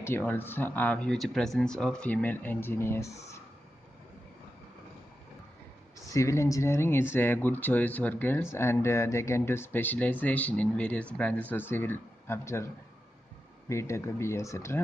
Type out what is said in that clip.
Also have huge presence of female engineers. Civil engineering is a good choice for girls, and they can do specialization in various branches of civil after BTech, BE, etc.